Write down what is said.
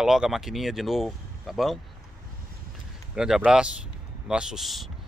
Logo a maquininha de novo, tá bom? Grande abraço, nossos.